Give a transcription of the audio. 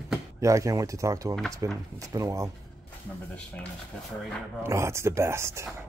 Yeah, I can't wait to talk to him. It's been a while. Remember this famous picture right here, bro? Oh, it's the best.